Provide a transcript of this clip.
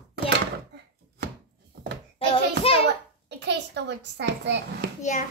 Yeah. In case no one says it. Yeah.